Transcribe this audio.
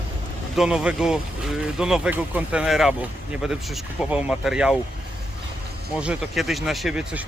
Do nowego kontenera, bo nie będę przecież kupował materiału. Może to kiedyś na siebie coś.